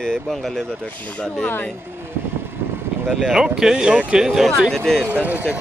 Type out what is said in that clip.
Hebu angalia hizo text ni za lini. Angalia. Okay. The date. Can you check?